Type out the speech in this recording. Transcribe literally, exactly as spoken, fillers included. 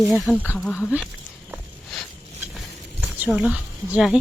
এখন খাওয়া হবে, চলো যাই।